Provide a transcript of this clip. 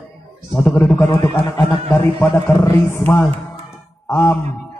Satu kedudukan untuk anak-anak daripada Karisma.